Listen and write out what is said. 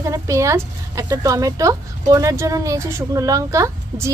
এখানে পেঁয়াজ, একটা টমেটো, ফোড়নের জন্য নিয়েছি শুকনো লঙ্কা,